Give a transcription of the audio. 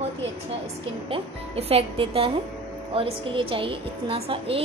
बहुत ही अच्छा स्किन पे इफ़ेक्ट देता है। और इसके लिए चाहिए इतना सा।